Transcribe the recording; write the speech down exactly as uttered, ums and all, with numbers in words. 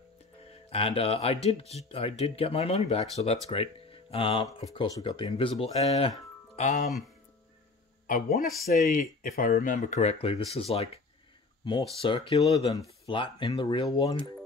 And uh, I did I did get my money back, so that's great. Uh, of course, we've got the invisible air. Um, I want to say, if I remember correctly, this is like more circular than flat in the real one.